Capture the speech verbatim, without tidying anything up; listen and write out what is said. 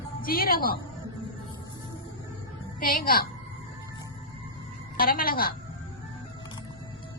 ஜீரகம், தேங்காய், வரமிளகாய்.